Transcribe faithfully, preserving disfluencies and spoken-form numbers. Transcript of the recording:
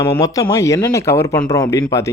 நம்ம மொத்தமாக என்னென்ன கவர் பண்ணுறோம் அப்படின்னு பார்த்தீங்கன்னா.